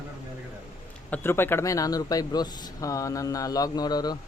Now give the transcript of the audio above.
10 ರೂಪಾಯಿ ಕಡಿಮೆ, 400 ರೂಪಾಯಿ ಬ್ರೋಸ್. ನನ್ನ ಲಾಗ್ ನೋಡೋರು.